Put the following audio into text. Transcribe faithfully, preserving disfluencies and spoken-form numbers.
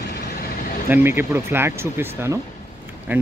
నేను మీకు ఇప్పుడు ఫ్లాట్ చూపిస్తాను. అండ్.